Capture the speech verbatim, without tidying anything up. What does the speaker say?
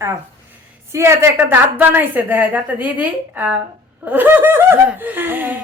সিয়াতে একটা দাঁত বানাইছে, দেখা দাঁতটা দিয়ে দি। আহ।